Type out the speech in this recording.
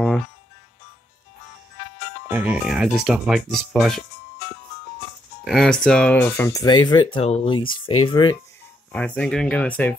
I just don't like this plush. So from favorite to least favorite, I think I'm gonna say.